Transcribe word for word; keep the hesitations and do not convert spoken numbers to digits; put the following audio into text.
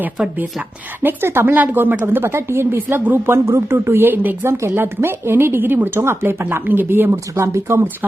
Effort பேஸ்ல. Next Tamil Nadu கவர்மெண்ட்ல வந்து பார்த்தா டிஎன்பிஎஸ்சில group one, group two, two A இந்த எக்ஸாம்க்கு எல்லாத்துக்குமே எனி டிகிரி முடிச்சவங்க அப்ளை பண்ணலாம். நீங்க பிஏ முடிச்சிருக்கலாம், பிகாம் முடிச்சிருக்கலாம்.